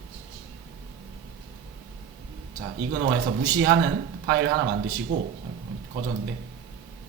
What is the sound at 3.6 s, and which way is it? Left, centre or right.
Speech, right.